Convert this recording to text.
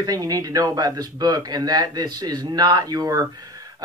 Everything you need to know about this book, and that this is not your